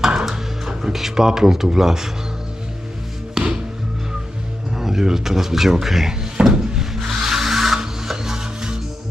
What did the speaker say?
Jakiś papron tu wlazł. Mam nadzieję, że teraz będzie ok.